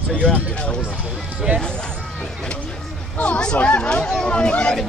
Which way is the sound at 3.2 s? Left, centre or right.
Left.